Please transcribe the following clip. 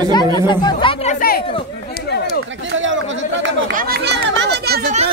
Concéntrese. Tranquilo, diablo, concentrate, papá. Vamos, diablo, vamos, diablo.